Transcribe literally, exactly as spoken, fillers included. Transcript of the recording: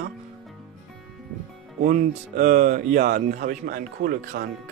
Und, äh, ja, dann habe ich mir einen Kohlekran gekauft.